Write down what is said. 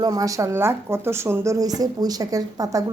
মাশাআল্লাহ কত সুন্দর হয়েছে পুঁই শাকের পাতাগুলো।